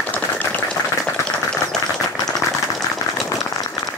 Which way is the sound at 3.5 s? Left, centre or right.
Left.